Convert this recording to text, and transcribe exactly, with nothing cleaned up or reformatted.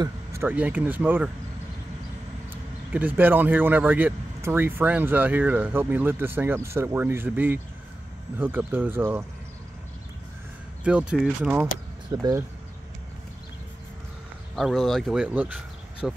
Start yanking this motor. Get this bed on here whenever I get three friends out here to help me lift this thing up and set it where it needs to be. And hook up those uh, fill tubes and all to the bed. I really like the way it looks so